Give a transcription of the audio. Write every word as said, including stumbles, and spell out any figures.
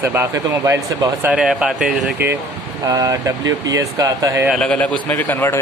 बाकी तो मोबाइल से बहुत सारे ऐप आते हैं, जैसे कि W P S का आता है अलग अलग, उसमें भी कन्वर्ट हो।